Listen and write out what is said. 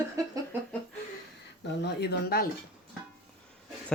No, ఇది ఉండాలి.